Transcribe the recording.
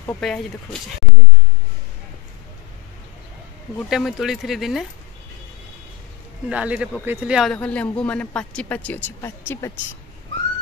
Papaya ହେଇଛି ଦେଖାଉଛି। ଗୋଟେ ମୁଇଁ ତୋଳିଥିଲି ଦିନେ, ଡାଲିରେ ପକେଇଥିଲି। ଆଉ ଦେଖ, ଲେମ୍ବୁ ମାନେ ପାଚି ପାଚି ଅଛି, ପାଚି ପାଚି।